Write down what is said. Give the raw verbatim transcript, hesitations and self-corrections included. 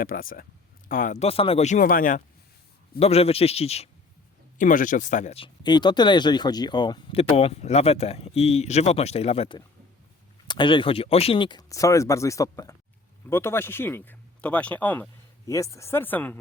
Prace. A do samego zimowania dobrze wyczyścić i możecie odstawiać. I to tyle, jeżeli chodzi o typowo lawetę i żywotność tej lawety. A jeżeli chodzi o silnik, co jest bardzo istotne, bo to właśnie silnik, to właśnie on jest sercem.